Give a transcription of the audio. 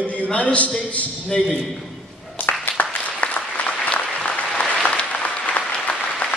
The United States Navy.